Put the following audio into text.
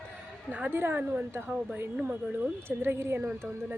ನಾದಿರಾ ಅನ್ನುವಂತಹ ಒಬ್ಬ ಹೆಣ್ಣು ಮಗಳು ಚಂದ್ರಗಿರಿ ಅನ್ನುವಂಥ ಒಂದು.